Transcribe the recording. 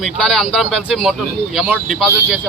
ఇట్లానే అందరం కలిసి మొత్తం అమౌంట్ డిపాజిట్ చేసే.